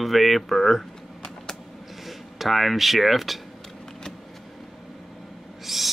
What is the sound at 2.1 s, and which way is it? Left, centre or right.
Speech, centre.